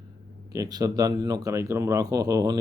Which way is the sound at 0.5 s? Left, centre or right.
Centre.